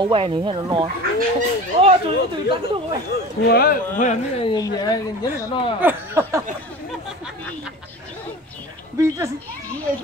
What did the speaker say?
Quay nữa hay nó.